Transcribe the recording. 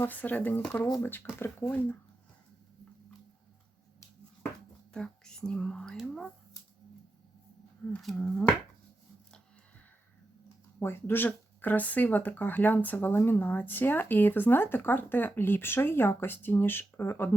Всередині коробочка, прикольно. Так, знімаємо. Угу. Ой, дуже красива така глянцева ламінація. І ви знаєте, карти ліпшої якості, ніж одна.